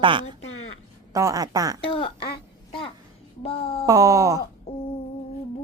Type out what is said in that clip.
ตะ ตะ ตออะตะ ตออะตะบอ ปอ อู